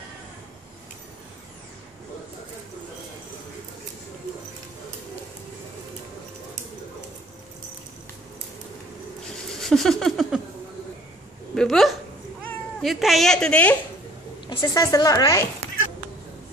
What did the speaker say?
Bubu, you tired today? Exercise a lot, right?